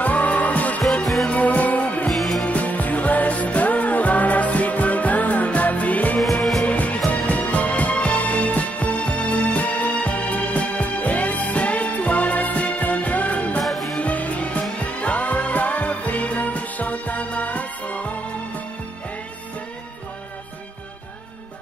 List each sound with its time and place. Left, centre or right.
0.0 s music: left
0.8 s music: centre
1.3 s music: left
2.0 s music: centre
2.4 s music: left
6.2 s music: centre
6.6 s music: left
13.6 s music: centre
13.9 s music: left